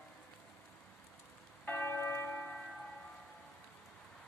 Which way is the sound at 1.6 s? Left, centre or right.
Left.